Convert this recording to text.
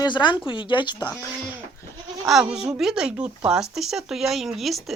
Зранку їдять так. А з обіда йдуть пастися, то я їм їсти.